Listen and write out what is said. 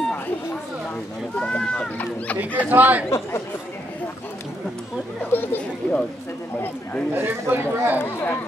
Take your time. Let everybody rest.